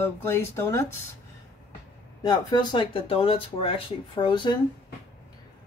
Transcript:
Of glazed donuts. Now it feels like the donuts were actually frozen.